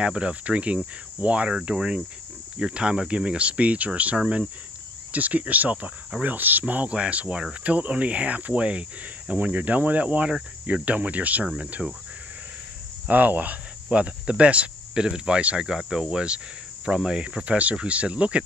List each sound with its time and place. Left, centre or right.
0.0 s cricket: right
13.1 s cricket: right